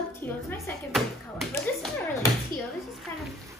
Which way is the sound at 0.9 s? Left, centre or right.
Centre.